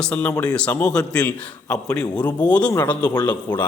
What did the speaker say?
வஸல்லமுடைய சமூகத்தில் அப்படி ஒருபோதும் நடந்து கொள்ளக்கூடாது.